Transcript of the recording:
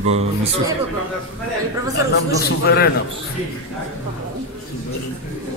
Bo nie słychać. Panie profesor Nam do suwerena.